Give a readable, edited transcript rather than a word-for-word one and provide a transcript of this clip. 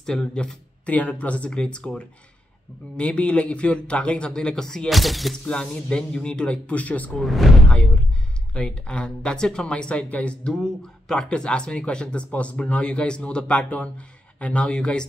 Still, your 300 plus is a great score. Maybe like if you're targeting something like a CS at BITS Pilani, then you need to like push your score even higher, right? And that's it from my side, guys. Do practice as many questions as possible. Now you guys know the pattern, and now you guys